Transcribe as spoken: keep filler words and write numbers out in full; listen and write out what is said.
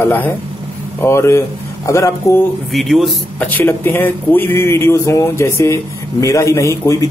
है। और अगर आपको वीडियोस अच्छे लगते हैं, कोई भी वीडियोस हों, जैसे मेरा ही नहीं कोई भी।